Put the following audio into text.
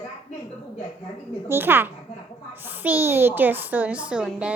นี่ค่ะ 4.00 เด้